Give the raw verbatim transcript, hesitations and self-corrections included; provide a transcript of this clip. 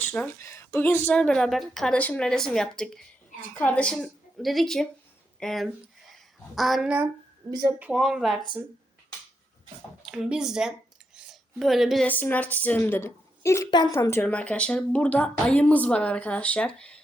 Arkadaşlar, bugün sizlerle beraber kardeşimle resim yaptık. Kardeşim dedi ki e, annem bize puan versin. Biz de böyle bir resimler çizelim dedi. İlk ben tanıtıyorum arkadaşlar. Burada ayımız var arkadaşlar.